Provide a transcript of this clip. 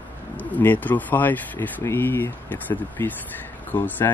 Nitro 5 FE 120 کوزه.